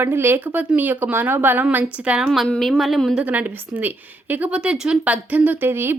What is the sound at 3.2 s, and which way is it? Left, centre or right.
A woman's voice, right.